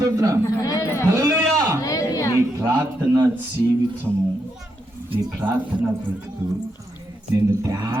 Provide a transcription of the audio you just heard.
స్తోత్రం. హల్లెలూయా. నీ ప్రార్థన జీవితము, నీ ప్రార్థన బ్రతుకు నిన్ను.